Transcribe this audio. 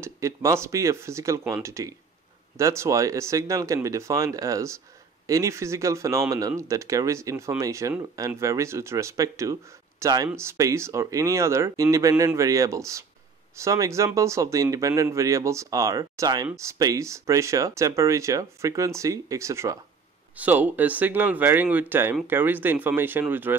It must be a physical quantity. That's why a signal can be defined as any physical phenomenon that carries information and varies with respect to time, space, or any other independent variables. Some examples of the independent variables are time, space, pressure, temperature, frequency, etc. So, a signal varying with time carries the information with